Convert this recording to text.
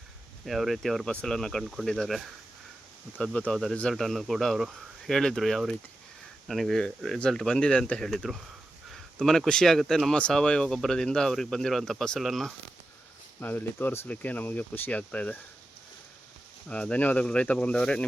ಯಾವ ರೀತಿ ಅವರು ಫಸಲನ್ನು ಕಂಡುಕೊಂಡಿದ್ದಾರೆ ಮತ್ತು ಅದ್ಭುತವಾದ ರಿಸಲ್ಟನ್ನು ಕೂಡ ಅವರು ಹೇಳಿದರು, ಯಾವ ರೀತಿ ನನಗೆ ರಿಸಲ್ಟ್ ಬಂದಿದೆ ಅಂತ ಹೇಳಿದರು. ತುಂಬಾ ಖುಷಿಯಾಗುತ್ತೆ ನಮ್ಮ ಸಾವಯವ ಗೊಬ್ಬರದಿಂದ ಅವ್ರಿಗೆ ಬಂದಿರುವಂಥ ಫಸಲನ್ನು ನಾವಿಲ್ಲಿ ತೋರಿಸಲಿಕ್ಕೆ ನಮಗೆ ಖುಷಿ ಆಗ್ತಾಯಿದೆ. ಧನ್ಯವಾದಗಳು ರೈತ ಬಾಂಧವರೇ.